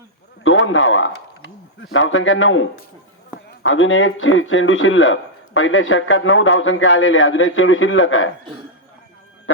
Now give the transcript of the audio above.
2 धावा, धावसंख्या 9. अजून एक चेंडू शिल्लक. पहिल्या षटकात 9 धावसंख्या आलेली आहे, अजून एक चेंडू शिल्लक आहे.